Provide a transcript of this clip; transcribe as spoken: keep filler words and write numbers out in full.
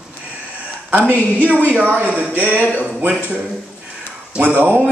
I mean, here we are in the dead of winter when the only